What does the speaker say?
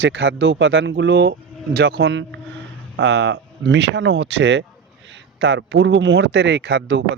যে খাদ্য উপাদানগুলো যখন মিশানো হচ্ছে তার পূর্ব মুহূর্তের এই খাদ্য উপাদান।